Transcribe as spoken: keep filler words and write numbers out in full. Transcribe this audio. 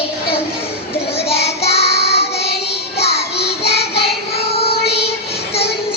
ദ്രുതകാകളി കവിതകൾ മൂളി.